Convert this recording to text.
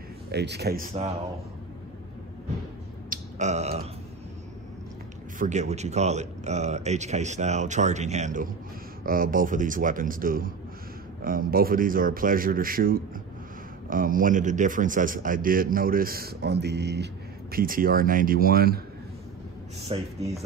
HK style, forget what you call it, HK style charging handle. Both of these weapons do. Both of these are a pleasure to shoot. One of the differences I did notice on the PTR 91, safeties.